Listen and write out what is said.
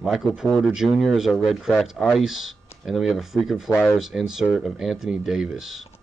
Michael Porter Jr. is our red cracked ice. And then we have a Frequent Flyers insert of Anthony Davis.